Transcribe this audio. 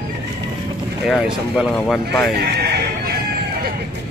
Ayan, isang balanga, 1.5.